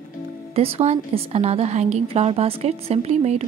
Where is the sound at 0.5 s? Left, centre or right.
Right.